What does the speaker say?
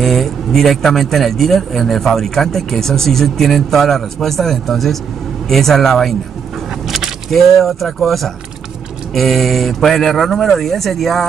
Directamente en el dealer, en el fabricante, que eso sí tienen todas las respuestas. Entonces esa es la vaina. ¿Qué otra cosa? Pues el error número 10 sería